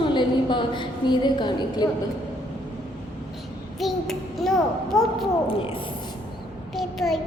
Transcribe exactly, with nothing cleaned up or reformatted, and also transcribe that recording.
నీ పా నీదే కానీ clip. Pink. No, purple. Yes. Purple.